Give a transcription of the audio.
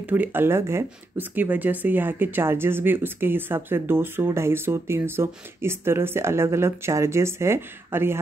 थोड़ी अलग है, उसकी वजह से यहाँ के चार्जेस भी उसके हिसाब से 200, 250, 300 इस तरह से अलग अलग चार्जेस है। और यहाँ।